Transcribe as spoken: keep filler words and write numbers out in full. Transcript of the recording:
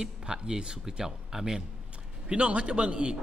พระเยซูคริสต์เจ้าอาเมน พี่น้องเขาจะเบิ่งอีก.